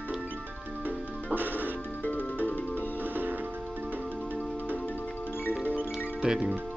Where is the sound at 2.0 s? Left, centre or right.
Left.